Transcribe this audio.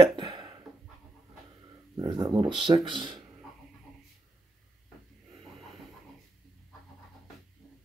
There's that little 6.